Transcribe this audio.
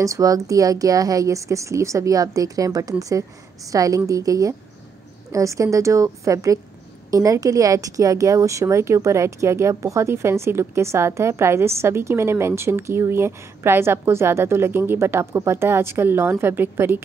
Work दिया गया है। ये इसके स्लीव्स अभी आप देख रहे हैं, बटन से स्टाइलिंग दी गई है। इसके अंदर जो फैब्रिक इनर के लिए ऐड किया गया है वो शिमर के ऊपर ऐड किया गया, बहुत ही फैंसी लुक के साथ है। प्राइजेस सभी की मैंने मेंशन की हुई है। प्राइस आपको ज़्यादा तो लगेंगी, बट आपको पता है आजकल लॉन फैब्रिक पर ही।